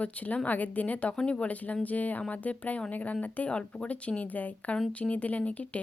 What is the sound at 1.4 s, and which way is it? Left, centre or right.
A woman's voice, left.